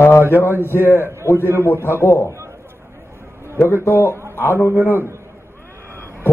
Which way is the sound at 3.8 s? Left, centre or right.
Left.